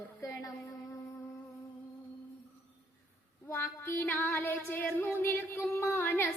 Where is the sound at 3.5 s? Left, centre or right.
Left.